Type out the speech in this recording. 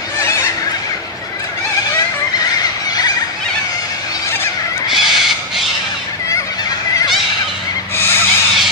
(no speech)